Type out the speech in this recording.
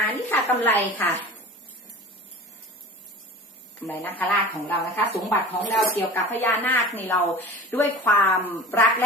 นี่ค่ะกำไรค่ะ กำไรนาคราชของเรานะคะ สมบัติของเราเกี่ยวกับพญานาคนี่เราด้วยความรักและ